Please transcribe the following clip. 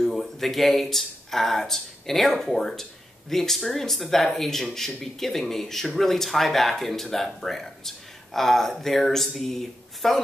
The gate at an airport, the experience that that agent should be giving me should really tie back into that brand. There's the phone.